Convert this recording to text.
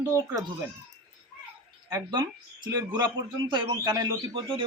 সুন্দর করে ধুবেন, একদম চুলের গোড়া পর্যন্ত এবং কানের লতি পর্যন্ত।